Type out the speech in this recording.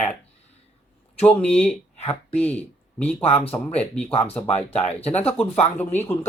8 ช่วงนี้ happy มีความสำเร็จมีความสบายใจ ฉะนั้นถ้าคุณฟังตรงนี้คุณ